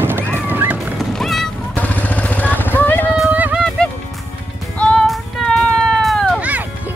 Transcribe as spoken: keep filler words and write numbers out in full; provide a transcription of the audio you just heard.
Oh no, what happened? Oh no!